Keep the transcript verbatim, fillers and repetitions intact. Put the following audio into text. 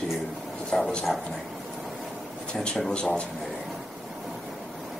To you that that was happening. The tension was alternating.